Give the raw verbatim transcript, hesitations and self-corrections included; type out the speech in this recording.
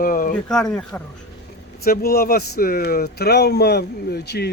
Лікарня хороша. Це була у вас е, травма е, чи